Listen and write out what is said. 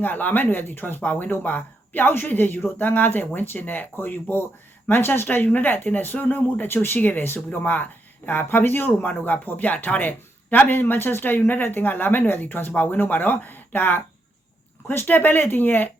ကလာမယ့်နွေရာသီ transfer window မှာပြောင်းရွှေ့ကြေးယူရိုသန်း50ဝန်းကျင်နဲ့ခေါ်ယူဖို့ Manchester United အသင်းနဲ့ဆွေးနွေးမှုတချို့ရှိခဲ့တယ်ဆိုပြီးတော့မှဒါ Fabrizio Romano ကဖော်ပြထားတယ်။ဒါပြင် Manchester United အသင်းကလာမယ့်နွေရာသီ transfer window မှာတော့ဒါ Crystal Palace အသင်းရဲ့